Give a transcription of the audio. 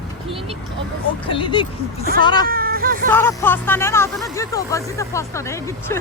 Klinik O klinik. Sara pastanenin adını diyor ki obezite pastaneye gideceğiz.